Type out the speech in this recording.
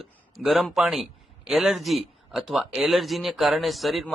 ગરમ પાણી એલર્જી અથવા એલર્જીને કારણે શરીરમાં.